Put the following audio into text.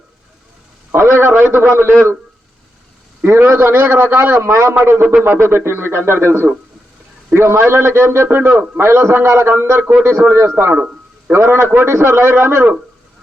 అదేగా రైతు బంధు లేదు. ఈ రోజు అనేక రకాలుగా మాయమాటలు చెప్పి మభ్య పెట్టిండు, మీకు అందరు తెలుసు. ఇక మహిళలకు ఏం చెప్పిండు? మహిళా సంఘాలకు అందరు కోటీశ్వరులు చేస్తున్నాడు. ఎవరైనా కోటీశ్వరులు అయ్యారా మీరు?